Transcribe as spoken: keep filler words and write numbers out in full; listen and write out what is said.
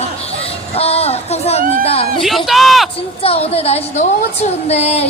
아, 감사합니다. 네. 귀엽다! 진짜 오늘 날씨 너무 추운데.